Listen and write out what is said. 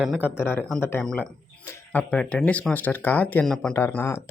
கத்துறாரு அந்த டைமில். அப்போ டென்னிஸ் மாஸ்டர் கார்த்தி என்ன பண்ணுறாருன்னா,